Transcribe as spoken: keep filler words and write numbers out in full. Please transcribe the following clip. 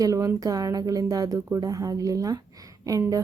ಕೆಲವೊಂದು ಕಾರಣಗಳಿಂದ ಅದು ಕೂಡ ಆಗಲಿಲ್ಲ. ಆ್ಯಂಡ್.